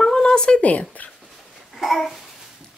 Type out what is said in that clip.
Mala nossa aí dentro.